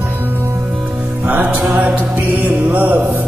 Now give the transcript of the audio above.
I tried to be in love.